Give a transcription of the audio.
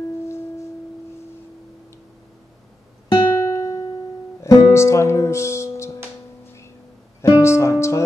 Anden streng løs, 3, 4, anden streng, tredje.